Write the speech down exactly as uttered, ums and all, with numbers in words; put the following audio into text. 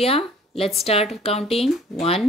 Let's start counting. One.